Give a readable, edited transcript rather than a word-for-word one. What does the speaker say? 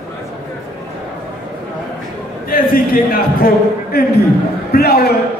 Der Sieg geht nach Punkt in die blaue.